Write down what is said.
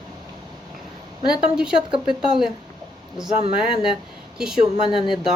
Мене там дівчатка питали за мене, ті, що в мене не.